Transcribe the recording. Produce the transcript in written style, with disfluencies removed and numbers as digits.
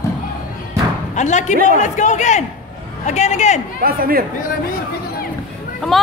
Unlucky ball, let's go again. Again, again. Pass, Amir. Come on.